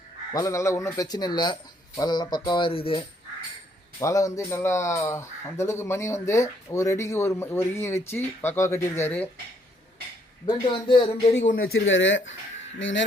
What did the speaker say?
வலை நல்லா ஒன்றும் பிரச்சனை இல்லை. வலைலாம் பக்காவாக இருக்குது. வலை வந்து நல்லா அந்தளவுக்கு மணி வந்து ஒரு அடிக்கு ஒரு ஈ வச்சு பக்காவாக கட்டியிருக்காரு. பெண்டு வந்து 2 அடிக்கு ஒன்று வச்சுருக்காரு. நீங்கள்.